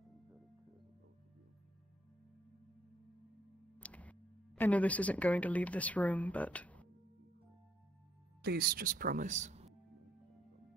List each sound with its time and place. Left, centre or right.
3.7 s speech: centre
8.4 s speech: right